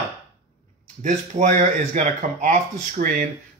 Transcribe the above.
This player is going to come off the screen.